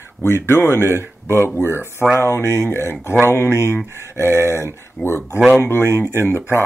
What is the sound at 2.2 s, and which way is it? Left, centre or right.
Speech, right.